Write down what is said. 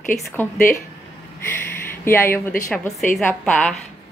Que esconder. E aí eu vou deixar vocês a par.